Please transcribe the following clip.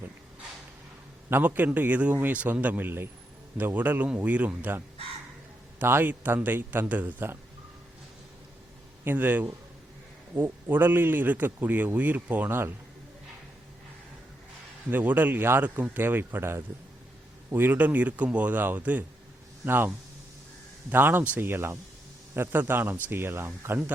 நமக்கென்று எதுவுமே சொந்தமில்லை. இந்த உடலும் உயிரும் தான். தாய் தந்தை தந்தது தான். இந்த உடலில் இருக்கக்கூடிய உயிர் போனால் இந்த உடல் யாருக்கும் தேவைப்படாது. உயிருடன் இருக்கும்போதாவது நாம் தானம் செய்யலாம், இரத்த தானம் செய்யலாம், கண்.